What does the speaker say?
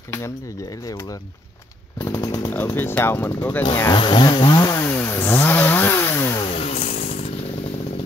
Cái nhánh thì dễ leo lên. Ở phía sau mình có cái nhà rồi nha.